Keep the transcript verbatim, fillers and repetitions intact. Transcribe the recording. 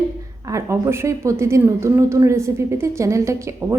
আর অবশ্যই প্রতিদিন নতুন নতুন রেসিপি পেতে চ্যানেলটাকে অবশ্যই।